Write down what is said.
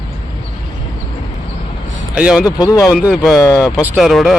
ஐயா வந்து பொதுவாக வந்து இப்போ ஃபஸ்ட் ஸ்டாரோட.